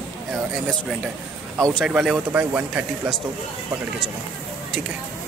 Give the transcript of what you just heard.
MA student है। Outside वाले हो तो भाई 130 प्लस तो पकड़ के चलो, ठीक है।